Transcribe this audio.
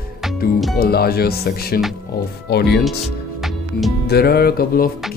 to a larger section of audience. There are a couple of